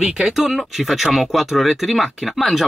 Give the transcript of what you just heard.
Bica e tonno, ci facciamo 4 orette di macchina, mangiamo.